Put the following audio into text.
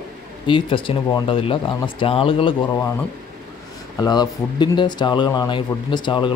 ഈ ഫെസ്റ്റിന് പോകേണ്ടതില്ല, കാരണം സ്റ്റാളുകൾ കുറവാണ്. അല്ലാതെ ഫുഡിന്റെ സ്റ്റാളുകളാണെങ്കിൽ ഫുഡിന്റെ സ്റ്റാളുകൾ.